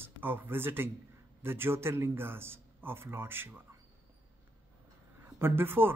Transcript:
Of visiting the Jyotirlingas of Lord Shiva. But before